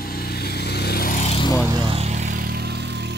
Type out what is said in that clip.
Semuanya.